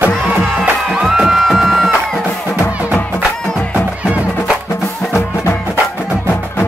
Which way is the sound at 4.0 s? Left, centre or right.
Centre.